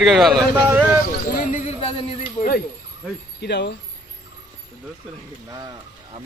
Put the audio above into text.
ভালো। তুমি নিজের কাছে নিজেই পড়ছো। কি দাও? না।